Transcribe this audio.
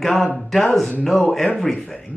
God does know everything.